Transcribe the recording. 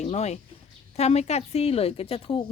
หน่อย ถ้าไม่กัดซี่เลยก็จะถูก